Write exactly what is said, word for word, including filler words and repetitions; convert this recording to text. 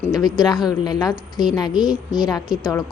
ವಿಗ್ರಹಗಳನ್ನೆಲ್ಲ ಕ್ಲೀನಾಗಿ ನೀರು ಹಾಕಿ ತೊಳ್ಕೊಂಡು.